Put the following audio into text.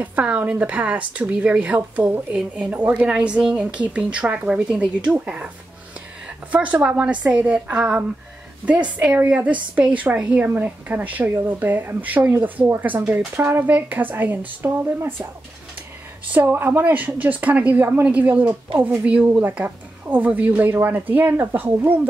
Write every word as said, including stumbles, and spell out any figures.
Found in the past to be very helpful in, in organizing and keeping track of everything that you do have. First of all, I want to say that um, this area, this space right here, I'm gonna kinda show you a little bit. I'm showing you the floor 'cause I'm very proud of it, 'cause I installed it myself. So I wanna just kinda give you, I'm gonna give you a little overview, like a overview later on at the end of the whole room.